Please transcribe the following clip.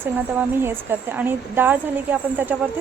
असेल ना तेव्हा मी हेच करते. आणि डाळ झाली की आपण त्याच्यावरती.